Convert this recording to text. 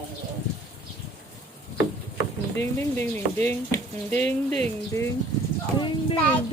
Ding ding ding ding ding ding ding ding ding ding.